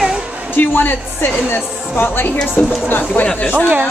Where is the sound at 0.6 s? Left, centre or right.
Left.